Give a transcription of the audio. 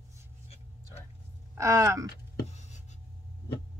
Sorry.